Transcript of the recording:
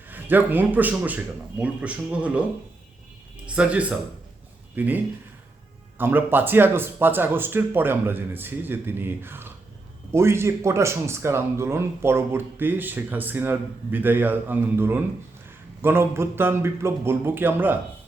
যাই হোক, মূল প্রসঙ্গ সেটা না। মূল প্রসঙ্গ হলো সার্জিস আলম। তিনি, আমরা 5 আগস্টের পরে আমরা জেনেছি যে তিনি ওই যে কোটা সংস্কার আন্দোলন পরবর্তী শেখ হাসিনার বিদায়ী আন্দোলন, গণ অভ্যুত্থান বিপ্লব বলবো কি আমরা?